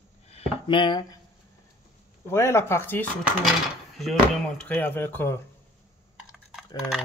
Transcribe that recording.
Mais vous voyez la partie, surtout, je vais bien montrer avec.